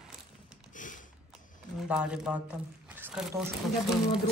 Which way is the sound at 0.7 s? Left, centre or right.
Left.